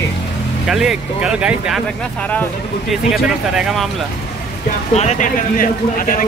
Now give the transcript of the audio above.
कल गाइस ध्यान रखना, सारा इसी की तरफ से रहेगा मामला। आधा।